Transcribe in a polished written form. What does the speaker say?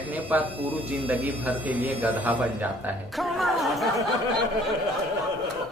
पर पुरुष जिंदगी भर के लिए गधा बन जाता है।